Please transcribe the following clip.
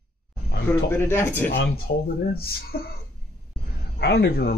Could have been adapted. I'm told it is. I don't even remember.